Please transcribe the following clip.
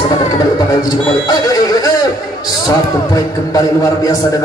Kembali upaya kembali. Satu poin kembali luar biasa dengan.